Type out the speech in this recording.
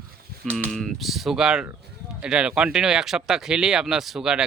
Sugar এটা continue এক সপ্তাহ খেলেই আপনার সুগার।